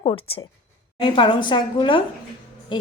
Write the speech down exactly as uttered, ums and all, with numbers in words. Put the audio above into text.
করছে। আমি পালং শাকগুলো।